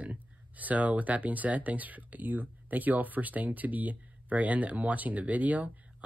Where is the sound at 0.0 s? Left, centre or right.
Right.